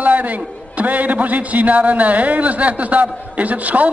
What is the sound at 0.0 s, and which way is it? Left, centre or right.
A man's voice, right.